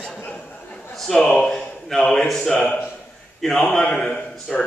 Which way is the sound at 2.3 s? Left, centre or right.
Centre.